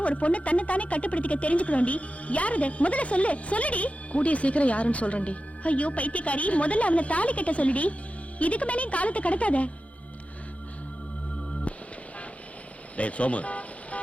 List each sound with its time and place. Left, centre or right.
0.0 s speech: left
13.0 s vehicle: left